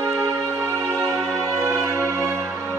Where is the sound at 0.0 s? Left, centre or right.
Right.